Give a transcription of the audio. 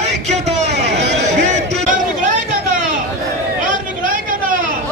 ఐక్యత, విద్యుత్ కార్మికుల ఐక్యత, కార్మికుల ఐక్యత.